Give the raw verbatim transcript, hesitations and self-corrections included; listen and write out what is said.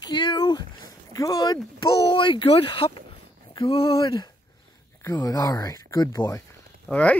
You. Good boy. Good hop. Good. Good. All right. Good boy. All right.